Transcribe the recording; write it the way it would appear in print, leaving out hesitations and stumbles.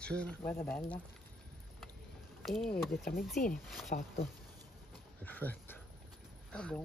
C'era? Guarda bella. E due tramezzini, fatto. Perfetto. Abbiamo.